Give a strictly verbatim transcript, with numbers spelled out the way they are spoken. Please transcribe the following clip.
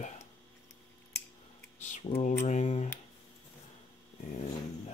Swirl Ring, and